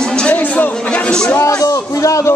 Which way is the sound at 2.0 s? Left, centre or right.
Left.